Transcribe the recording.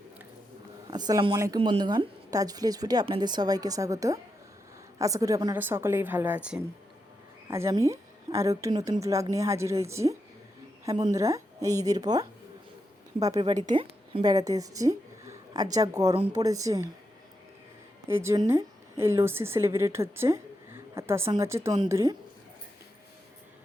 আসসালামু আলাইকুম বন্ধুগণ, তাজ ভিলেজ ফুডে আপনাদের সবাইকে স্বাগত। আশা করি আপনারা সকলেই ভালো আছেন। আজ আমি আরও একটি নতুন ব্লগ নিয়ে হাজির হয়েছি। হ্যাঁ বন্ধুরা, এই ঈদের পর বাপের বাড়িতে বেড়াতে এসেছি। আর যা গরম পড়েছে, এর জন্যে এই লস্যি সেলিব্রেট হচ্ছে, আর তার সঙ্গে হচ্ছে তন্দুরি।